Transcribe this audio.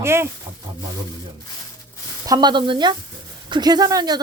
게? 밥맛 없는 년. 밥맛 없느냐? 그 계산하는 여자.